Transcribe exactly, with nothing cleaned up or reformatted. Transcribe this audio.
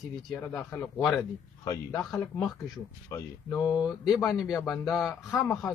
دي چې یاره دا خلک غوره دي، دا خلک مخکې شو، نو دې باندې بیا بنده خامخا.